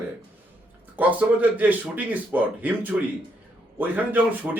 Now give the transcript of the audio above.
কক্সবাজার যে shooting spot Himchari, ওইখানে যখন শুটিং।